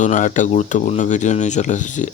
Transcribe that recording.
আর একটা গুরুত্বপূর্ণ ভিডিও নিয়ে চলে এসেছি।